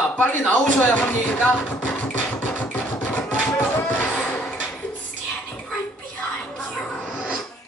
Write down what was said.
빨리 나오셔야 합니다. It's standing right behind you.